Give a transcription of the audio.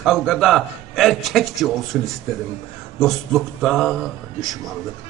Kavgada erkekçe olsun isterim. Dostlukta, düşmanlıkta.